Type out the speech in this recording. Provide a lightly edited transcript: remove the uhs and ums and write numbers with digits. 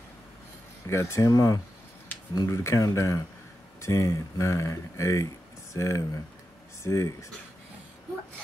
We got 10 more. I'm gonna do the countdown. 10, 9, 8, 7, 6.